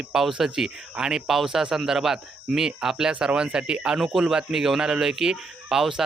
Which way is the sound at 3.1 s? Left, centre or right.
Right.